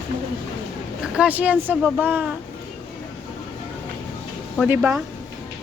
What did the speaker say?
Kasi yan sa baba. O, di ba?